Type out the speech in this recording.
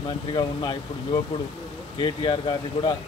మంత్రిగా ఉన్న ఇప్పుడు యువకుడు కేటీఆర్ గారిని కూడా.